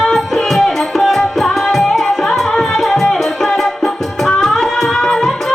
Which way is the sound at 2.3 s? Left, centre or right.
Centre.